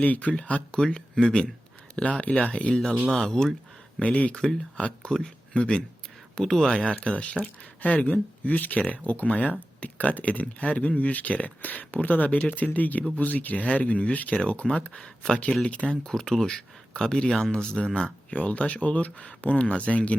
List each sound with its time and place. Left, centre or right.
0.0 s speech: left
0.8 s speech: left
3.1 s speech: centre
4.0 s speech: left
6.5 s speech: centre
6.7 s speech: left
7.8 s speech: left
15.0 s speech: centre